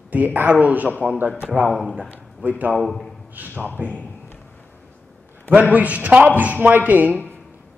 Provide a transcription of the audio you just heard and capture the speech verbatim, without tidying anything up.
The arrows upon the ground without stopping. When we stop smiting,